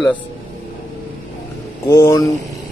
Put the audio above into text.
Con